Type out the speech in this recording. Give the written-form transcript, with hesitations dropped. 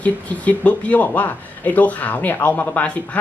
คิดคิดคิดปุ๊บพี่ก็บอกว่าไอ้ตัวขาวเนี่ยเอามาประมาณ